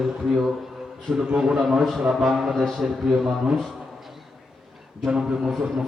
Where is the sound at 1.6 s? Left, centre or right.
Centre.